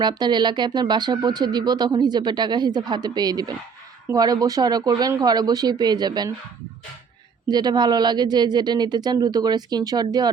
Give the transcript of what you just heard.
আপনার এলাকায় আপনার বাসায় পৌঁছে দিব, তখন হিজাবের টাকা হিজাব হাতে পেয়ে দিবেন। ঘরে বসে অর্ডার করবেন, ঘরে বসেই পেয়ে যাবেন। যেটা ভালো লাগে, যে যেটা নিতে চান দ্রুত করে স্ক্রিনশট দিয়ে।